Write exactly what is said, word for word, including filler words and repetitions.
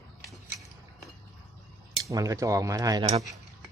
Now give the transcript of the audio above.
มันก็จะออกมาได้นะครับ